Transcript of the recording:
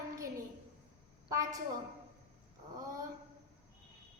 घेणे. पाचवं.